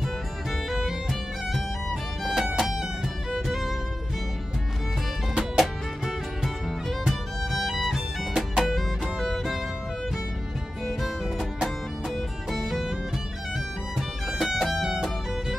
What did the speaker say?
(no speech)